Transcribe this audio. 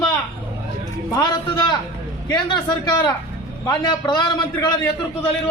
ಭಾರತದ ಕೇಂದ್ರ ಸರ್ಕಾರ ಮಾನ್ಯ ಪ್ರಧಾನಮಂತ್ರಿಗಳ ನೇತೃತ್ವದಲ್ಲಿರುವ.